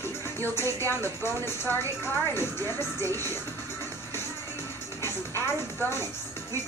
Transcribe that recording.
You'll take down the bonus target car in the Devastation. As an added bonus, we've